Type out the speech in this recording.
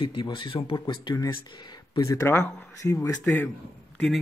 Si son por cuestiones pues de trabajo, sí, tienen.